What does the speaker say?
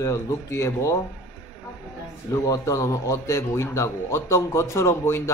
Look 뒤에 뭐? Look 어떤 하면 어때 보인다고. 어떤 것처럼 보인다.